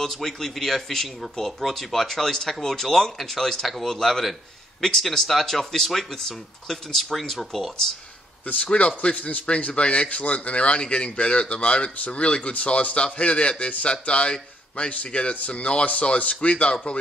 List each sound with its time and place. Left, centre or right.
0.0 s speech: centre
8.7 s a man's voice: left